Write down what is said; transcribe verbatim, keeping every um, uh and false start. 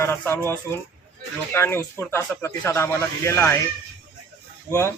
शहरात चालू असून लोकांनी उत्स्फूर्त असा प्रतिसाद आम्हाला दिलेला आहे व.